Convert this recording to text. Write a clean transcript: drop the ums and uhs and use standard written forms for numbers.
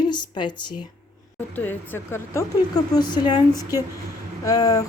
Спеції. Готується картопелька по-селянськи.